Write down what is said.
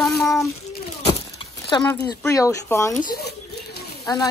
Some of these brioche buns, and I